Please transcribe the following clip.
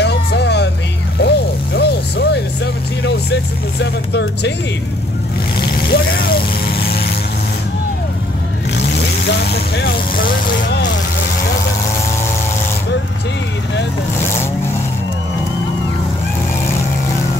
Counts on the, oh, no, sorry, the 1706 and the 713. Look out! We got the count currently on the 713 and the